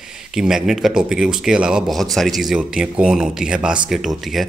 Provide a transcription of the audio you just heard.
कि मैग्नेट का टॉपिक है, उसके अलावा बहुत सारी चीज़ें होती हैं, कोन होती है, बास्केट होती है।